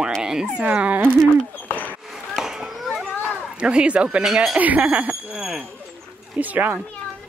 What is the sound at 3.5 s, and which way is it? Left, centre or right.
Speech, right.